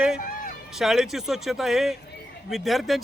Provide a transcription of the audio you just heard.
शाळेची स्वच्छता हे विद्यार्थ्यांची.